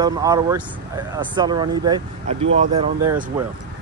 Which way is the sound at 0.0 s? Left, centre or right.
Centre.